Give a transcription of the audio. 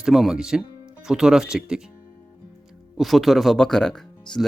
Karıştırmamak için fotoğraf çektik. Bu fotoğrafa bakarak sizlere